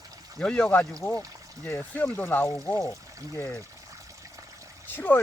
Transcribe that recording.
열려가지고 이제 수염도 나오고 이제 7월.